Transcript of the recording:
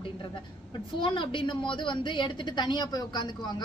அப்படின்றத. But phone அப்படின்னும் போது வந்து எடுத்துட்டு தனியா போய் உட்காந்துக்குவாங்க.